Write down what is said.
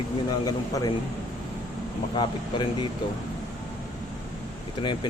Nyo na ganun pa rin, makapit pa rin dito. Ito na yung